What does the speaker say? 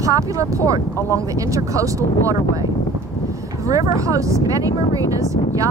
Popular port along the Intracoastal Waterway. The river hosts many marinas,